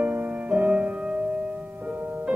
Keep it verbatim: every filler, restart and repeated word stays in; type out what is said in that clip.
(no speech)